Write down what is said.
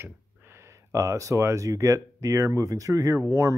So as you get the air moving through here, warm